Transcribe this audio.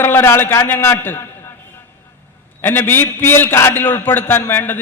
ഒരാൾ കാഞ്ഞങ്ങാട്ട് എന്നെ BPL കാർഡിൽ ഉൾപ്പെടുത്താൻ വേണ്ടത്.